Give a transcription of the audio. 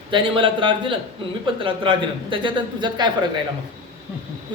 त्याने मला त्रास दिला, मग मी पण त्याला त्रास दिला, त्याच्यात आणि तुझ्यात काय फरक राहिला मग?